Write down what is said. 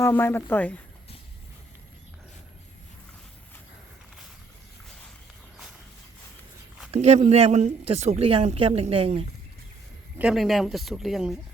เอาไม้มาต่อย แก้มแดงมันจะสุกหรือยังแก้มแดงๆเนี่ย แก้มแดงๆมันจะสุกหรือยังเนี่ย